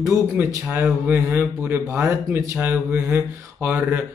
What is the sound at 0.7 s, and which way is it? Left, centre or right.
Speech, right.